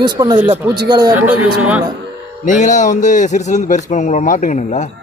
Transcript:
Use பண்ணதில்லை, பூச்சிக்காலையாக கூட use பண்ணல. நீங்களாம் வந்து சிறுசுலேருந்து பெருசு பண்ண உங்களோட மாட்டுங்கணுங்களா?